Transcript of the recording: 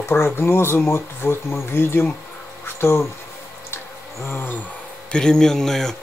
По прогнозам вот мы видим, что переменная.